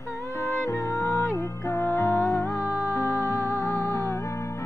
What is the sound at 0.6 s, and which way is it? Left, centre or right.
Music, left.